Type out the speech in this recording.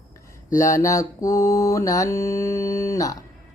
লানাকুনান্না।